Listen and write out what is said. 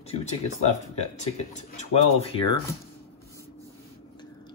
Two tickets left. We've got ticket 12 here.